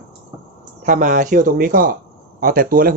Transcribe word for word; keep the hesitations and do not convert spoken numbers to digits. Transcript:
ถ้ามาเที่ยวตรงนี้ก็เอาแต่ตัวและ